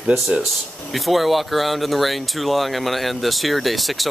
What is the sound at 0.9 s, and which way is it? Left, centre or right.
Speech, centre.